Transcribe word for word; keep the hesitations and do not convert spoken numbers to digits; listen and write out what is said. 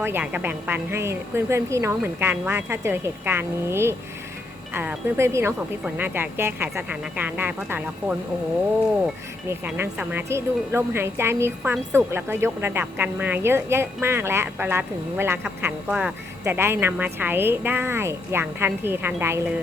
ก็อยากจะแบ่งปันให้เพื่อนๆพี่น้องเหมือนกันว่าถ้าเจอเหตุการณ์นี้ เพื่อนๆพี่น้องของพี่ฝนน่าจะแก้ไขสถานการณ์ได้เพราะแต่ละคนโอ้โห มีการนั่งสมาธิดูลมหายใจมีความสุขแล้วก็ยกระดับกันมาเยอะแยะมากและเวลาถึงเวลาคับขันก็จะได้นำมาใช้ได้อย่างทันทีทันใดเลย